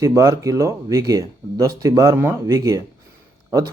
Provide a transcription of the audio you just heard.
12 kilo વીઘે, 10થી 12 મણ વીઘે. અથવા.